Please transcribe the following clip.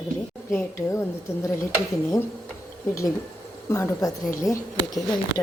Plate ಒಂದು ತೊಂದರೆಯಲ್ಲಿ ಇಟ್ಟಿದ್ದೀನಿ ಇಡ್ಲಿ ಮಾಡೋ ಪಾತ್ರೆಯಲ್ಲಿ. ಇದಕ್ಕೆ ಹಿಟ್ಟನ್ನು.